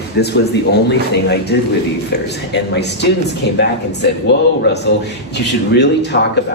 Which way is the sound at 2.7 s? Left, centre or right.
Left.